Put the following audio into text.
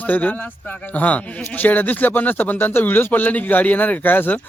ते. हां, शेळ्या दिसल्या पण नसतं, पण त्यांचा व्हिडिओज पडला नाही की गाडी येणार आहे का काय असं.